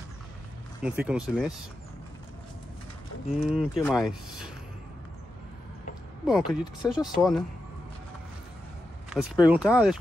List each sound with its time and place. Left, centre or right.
0.8 s speech: centre
3.3 s speech: centre
3.8 s speech: centre
6.4 s speech: centre
6.9 s speech: centre
9.1 s speech: centre